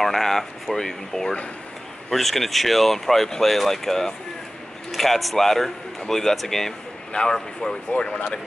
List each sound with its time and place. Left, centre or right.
0.0 s a sound: centre
0.7 s speech: centre
7.1 s speech: left